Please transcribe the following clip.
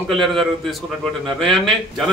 కళ్యాణ్ గారు తీసుకున్నటువంటి నిర్ణయాన్ని జన